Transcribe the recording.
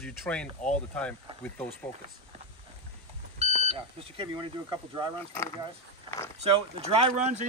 You train all the time with those focus. Yeah, Mr. Kim, you want to do a couple dry runs for the guys? So the dry runs.